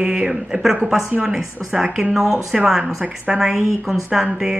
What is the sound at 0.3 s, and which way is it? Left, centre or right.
Speech, centre.